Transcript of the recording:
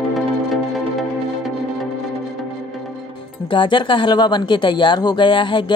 गाजर का हलवा बनके तैयार हो गया है।